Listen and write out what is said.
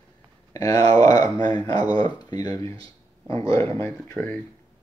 And man, I love VWs. I'm glad I made the trade.